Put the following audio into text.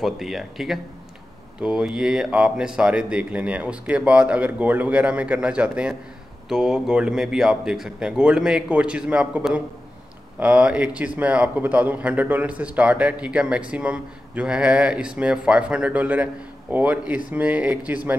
होती है, ठीक है। तो ये आपने सारे देख लेने हैं। उसके बाद अगर गोल्ड वगैरह में करना चाहते हैं तो गोल्ड में भी आप देख सकते हैं। गोल्ड में एक और चीज़ मैं आपको बताऊँ, एक चीज़ मैं आपको बता दूँ, $100 से स्टार्ट है, ठीक है। मैक्सिमम जो है इसमें $500 है। और इसमें एक चीज़ मैंने